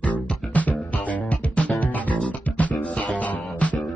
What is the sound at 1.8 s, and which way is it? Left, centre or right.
Music, left.